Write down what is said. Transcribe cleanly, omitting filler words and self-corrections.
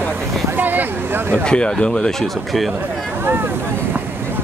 Okay, I don't know whether she's okay or not.